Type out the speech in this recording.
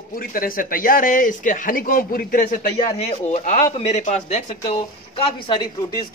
पूरी तरह से तैयार है, इसके हनीकॉम्ब पूरी तरह से तैयार है। और आप मेरे पास देख सकते हो काफी सारी फ्रूटीज।